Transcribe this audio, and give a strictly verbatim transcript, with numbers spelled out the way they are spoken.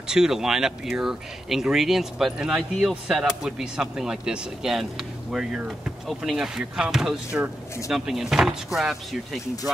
Two to line up your ingredients, but an ideal setup would be something like this, again, where you're opening up your composter, you're dumping in food scraps, you're taking dry